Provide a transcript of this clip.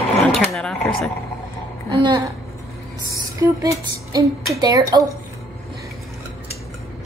I'm gonna turn that off for a second. I'm gonna scoop it into there. Oh.